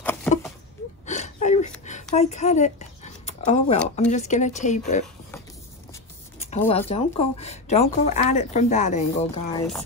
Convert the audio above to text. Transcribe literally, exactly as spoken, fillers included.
I, I cut it. Oh well, I'm just gonna tape it. Oh well, don't go, don't go at it from that angle, guys.